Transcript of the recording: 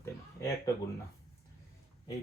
এই একটা গুন্না। এই।